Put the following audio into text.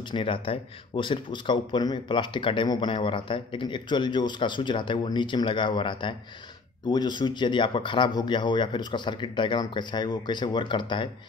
नहीं रहता है, वो सिर्फ उसका ऊपर में प्लास्टिक का डेमो बनाया हुआ रहता है, लेकिन एक्चुअल जो उसका स्विच रहता है वो नीचे में लगा हुआ रहता है। तो वो जो स्विच यदि आपका ख़राब हो गया हो या फिर उसका सर्किट डायग्राम कैसा है, वो कैसे वर्क करता है।